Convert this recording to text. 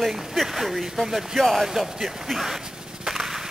Victory from the jaws of defeat.